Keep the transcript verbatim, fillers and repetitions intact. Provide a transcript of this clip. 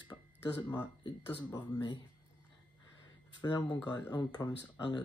But it doesn't matter, it doesn't bother me. From now on, guys, I promise I'm gonna.